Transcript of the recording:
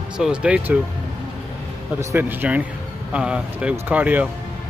So it's day 2 of this fitness journey. Today was cardio.